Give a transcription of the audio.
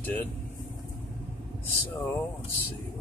Did. So, let's see.